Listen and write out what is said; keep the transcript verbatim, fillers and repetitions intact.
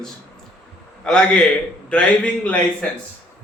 అలాగే driving licence.